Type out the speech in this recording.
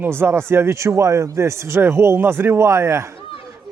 Ну, зараз я відчуваю, десь вже гол назріває.